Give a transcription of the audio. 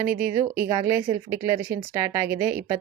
ಇದು ಈಗಾಗಲೇ self declaration start ಆಗಿದೆ.